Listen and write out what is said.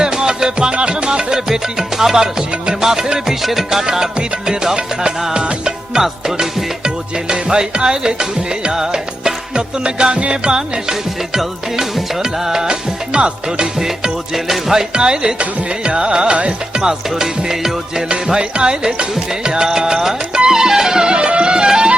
মজে পাঙাশ মাছের বেটি, আবার শিঙে মাছের বিষের কাটা বিদলে রক্ষা নাই। মাছ ধরিতে ও জেলে ভাই আয় রে ছুটে আয়, নতুন গাঙে বান এসেছে জলদি উছলায়। মাছ ধরিতে ও জেলে ভাই আয় রে ছুটে আয়, মাছ ধরিতে ও জেলে ভাই আয় রে ছুটে আয়।